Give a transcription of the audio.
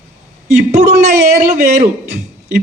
ఇప్పుడున్న ఏర్లు వేరు.